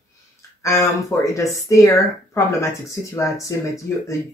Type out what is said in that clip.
Voor de stier, problematic situatie met